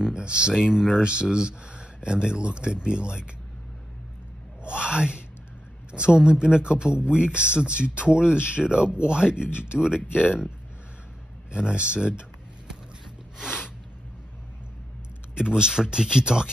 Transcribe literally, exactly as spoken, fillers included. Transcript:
Same nurses. And they looked at me like, why? It's only been a couple of weeks since you tore this shit up. Why did you do it again? And I said, it was for Tiki Talkie.